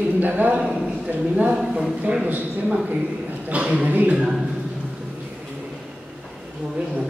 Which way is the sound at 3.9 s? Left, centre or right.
Right.